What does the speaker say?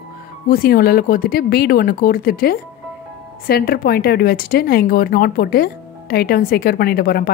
ஊசி நூலில் கோர்த்துட்டு பீடு ஒன்று கோர்த்துட்டு சென்டர் பாயிண்ட்டை அப்படி வச்சுட்டு நான் இங்கே ஒரு நாட் போட்டு டைட்டாக வந்து செக்யூர் பண்ணிட்டு போகிறேன்.